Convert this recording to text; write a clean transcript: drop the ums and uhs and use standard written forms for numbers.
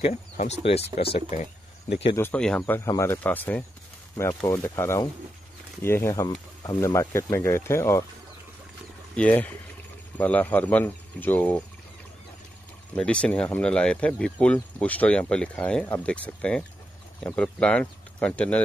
के हम स्प्रे कर सकते हैं। देखिए दोस्तों, यहाँ पर हमारे पास है, मैं आपको दिखा रहा हूँ, ये है हमने मार्केट में गए थे और ये वाला हर्बन जो मेडिसिन है हमने लाए थे, विपुल बूस्टर यहाँ पर लिखा है, आप देख सकते हैं। यहाँ पर प्लांट कंटेनर।